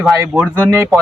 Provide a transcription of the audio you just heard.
ভাই বোর জন্য।